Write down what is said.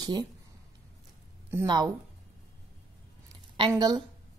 Now angle.